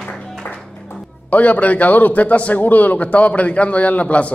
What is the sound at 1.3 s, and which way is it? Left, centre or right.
A man's voice, left.